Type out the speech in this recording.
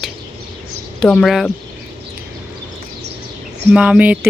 তো আমরা মা মেয়েতে।